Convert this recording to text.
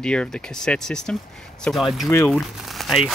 Idea of the cassette system. So I drilled a